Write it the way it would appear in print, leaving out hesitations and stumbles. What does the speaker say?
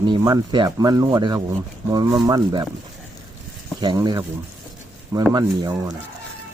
นี่มันแสบมันนวดเลยครับผมมันแบบ แข็งเลยครับผม มันเหนียวนะ